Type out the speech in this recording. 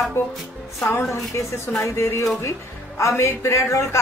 आपको साउंड हल्के से सुनाई दे रही होगी। अब मैं एक ब्रेड रोल।